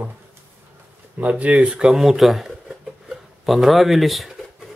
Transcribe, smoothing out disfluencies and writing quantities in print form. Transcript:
Надеюсь, кому-то понравились.